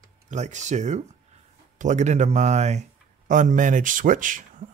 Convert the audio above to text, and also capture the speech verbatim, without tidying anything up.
like so. Plug it into my unmanaged switch.